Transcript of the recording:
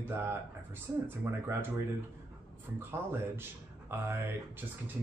That ever since. And when I graduated from college, I just continued.